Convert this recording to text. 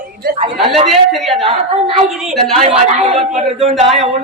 நல்லதே தெரியாதா? இந்த நாய் மாத்தி பண்றதும் இந்த ஆயா.